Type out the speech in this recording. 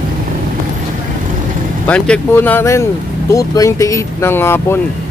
Time check po natin, 2:28 ng hapon.